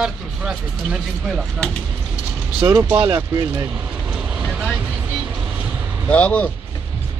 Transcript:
Artur, frate, să mergem cu el acasă. Să rup alea cu el, naibii. Ne dai, Cristi? Da, bă.